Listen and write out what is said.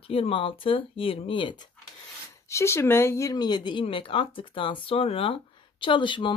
26, 27. Şişime 27 ilmek attıktan sonra çalışmamı